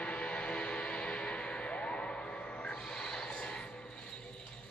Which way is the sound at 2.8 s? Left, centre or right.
Centre.